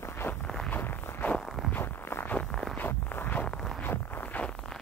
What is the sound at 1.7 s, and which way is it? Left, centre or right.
Walk, left.